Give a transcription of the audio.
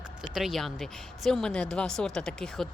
Троянди. Це у мене два сорта таких от.